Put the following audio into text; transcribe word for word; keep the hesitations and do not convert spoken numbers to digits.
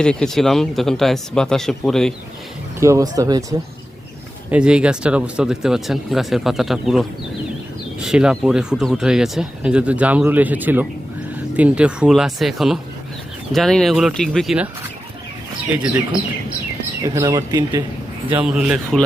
রেখেছিলাম, দেখুন টাইলস বাতাসে পড়ে কি অবস্থা হয়েছে। এই যে এই গাছটার অবস্থা দেখতে পাচ্ছেন, গাছের পাতাটা পুরো শিলা পড়ে ফুটো ফুটো হয়ে গেছে। যেহেতু জামরুল এসেছিল, তিনটে ফুল আছে এখনও, জানি না এগুলো টিকবে কিনা। এই যে দেখুন, এখানে আমার তিনটে জামরুলের ফুল।